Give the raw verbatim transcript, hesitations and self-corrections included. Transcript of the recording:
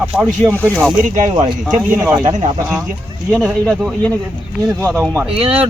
આ પાડોશી એમ કર્યું આપણે. અમેરિકા ગાય વાળી છે. કેમ એને વાળી? ને આપણે થઈ ગયા. એને એડા તો એને એને જોવા હું મારે. એને.